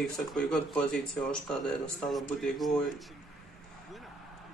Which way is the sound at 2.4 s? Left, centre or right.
Centre.